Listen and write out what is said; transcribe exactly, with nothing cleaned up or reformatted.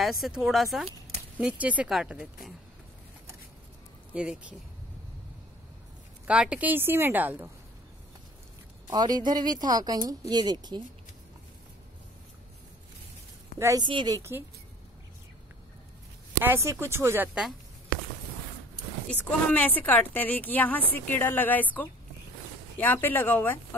ऐसे थोड़ा सा नीचे से काट देते हैं। ये देखिए, काट के इसी में डाल दो। और इधर भी था कहीं, ये देखिए गाइस, ये देखिए ऐसे कुछ हो जाता है। इसको हम ऐसे काटते हैं, देखिए यहाँ से कीड़ा लगा, इसको यहाँ पे लगा हुआ है।